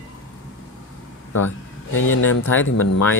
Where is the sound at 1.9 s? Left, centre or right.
Left.